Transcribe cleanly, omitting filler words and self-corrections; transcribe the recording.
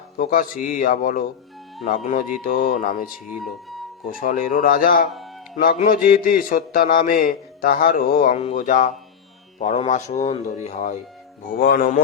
প্রকাশিয়া বল। নগ্নজিত নামে ছিল কোশলেরও রাজা, নগ্নজিতি সত্যা নামে তাহারও অঙ্গজা। পরমা সুন্দরী হয় ভুবন।